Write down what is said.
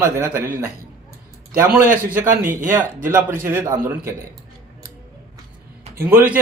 देण्यात आलेली नाही. त्यामुळे या शिक्षकांनी हे जिल्हा परिषदेत आंदोलन केले. हिंगोलीचे.